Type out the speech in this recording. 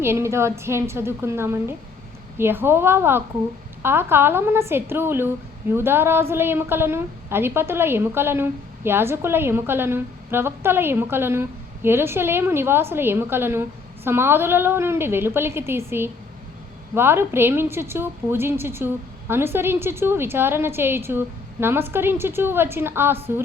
8వ అధ్యాయం చదువుకుందామండి. యెహోవా వాక్కు. ఆ కాలమున శత్రువులు యూదారాజుల ఎముకలను, అధిపతుల ఎముకలను, యాజకుల ఎముకలను, ప్రవక్తల ఎముకలను, యెరూషలేము నివాసుల ఎముకలను సమాధులలో నుండి వెలుపలికి తీసి, వారు ప్రేమించుచు, పూజించుచు, అనుసరించుచు, విచారణ చేయుచు, నమస్కరించుచు వచ్చిన ఆ.